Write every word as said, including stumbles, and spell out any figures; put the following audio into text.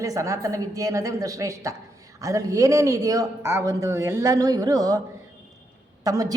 ಸನಾತನ ವಿದ್ಯೆ ಅನ್ನೋದೇ ಒಂದು ಶ್ರೇಷ್ಠ. ಅದರಲ್ಲಿ ಏನೇನು ಇದೆಯೋ ಆ ಒಂದು ಎಲ್ಲನೂ ಇವರು ತಮ್ಮ.